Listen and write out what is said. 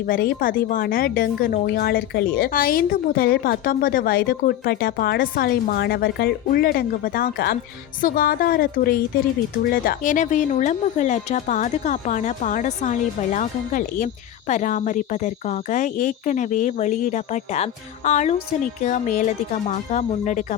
வரை பதிவான டெங்கு நோயாளர்களில் 5 முதல் 19 வயதுக்கு உட்பட்ட பாடசாலை மாணவர்கள் உள்ளடங்குவதாக சுகாதாரத்துறை தெரிவித்துள்ளது. எனவே நுளம்புகளற்ற பாதுகாப்பான பாடசாலை வளாகங்களை பராமரிப்பதற்காக ஏற்கனவே வெளியிடப்பட்ட ஆலோசனைக்கு மேலதிகமாக முன்னெடுக்க.